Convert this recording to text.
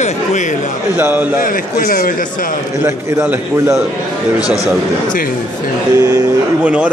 La escuela. Era la escuela de Bellas Artes. Era la escuela de Bellas Artes. Sí, sí. Y bueno, ahora.